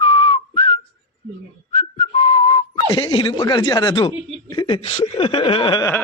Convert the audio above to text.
એ પકડ છે તું.